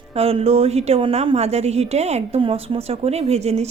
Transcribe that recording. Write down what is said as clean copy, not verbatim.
লো হিটেও না, মাঝারি হিটে একদম মচমচা করে ভেজে নিচ্ছি।